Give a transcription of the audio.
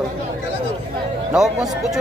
নবাবগঞ্জ প্রচুর।